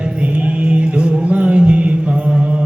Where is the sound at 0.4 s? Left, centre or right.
Right.